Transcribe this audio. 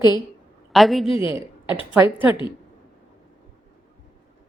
Okay, I will be there at 5:30.